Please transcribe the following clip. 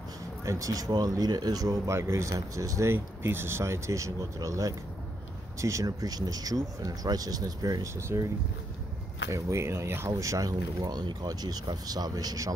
And teach well and lead Israel by grace after this day. Peace and salutation go to the elect, teaching and preaching this truth and his righteousness, purity, and sincerity, and waiting on Yahweh Shai, whom the world only called Jesus Christ for salvation. Shalom.